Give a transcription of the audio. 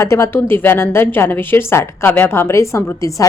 माध्यमातून दिव्यानंदन, जान्हवी शिरसाट, काव्या भामरे, समृद्धी.